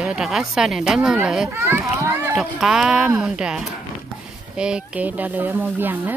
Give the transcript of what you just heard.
Trắc xa này đã lâu lại trắc cá muốn ra cái đã lời một vàng nữa.